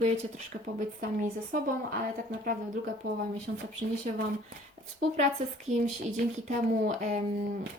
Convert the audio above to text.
Troszkę pobyć sami ze sobą, ale tak naprawdę druga połowa miesiąca przyniesie Wam współpracę z kimś i dzięki temu.